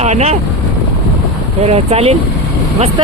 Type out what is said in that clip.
ना. तर चालेल, मस्त.